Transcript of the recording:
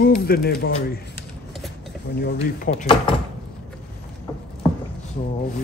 Move the nebari when you're repotting. So we